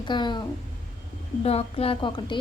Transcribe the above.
ఇంకా dog clock ఒకటి.